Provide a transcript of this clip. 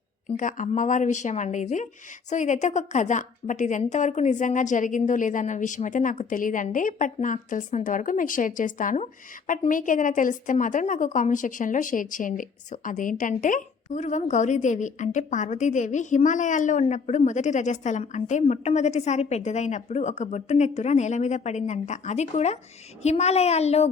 ఇంకా అమ్మవారి విషయం అండి ఇది. సో ఇదైతే ఒక కథ. బట్ ఇది ఎంతవరకు నిజంగా జరిగిందో లేదన్న విషయం అయితే నాకు తెలియదండి. బట్ నాకు తెలిసినంత వరకు మీకు షేర్ చేస్తాను. బట్ మీకు ఏదైనా తెలిస్తే మాత్రం నాకు కామెంట్ సెక్షన్లో షేర్ చేయండి. సో అదేంటంటే, పూర్వం గౌరీదేవి అంటే పార్వతీదేవి హిమాలయాల్లో ఉన్నప్పుడు మొదటి రజస్థలం అంటే మొట్టమొదటిసారి పెద్దదైనప్పుడు ఒక బొట్టు నెత్తుర నేల మీద పడిందంట. అది కూడా హిమాలయాల్లో.